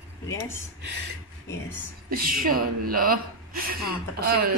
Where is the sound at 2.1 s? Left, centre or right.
Right.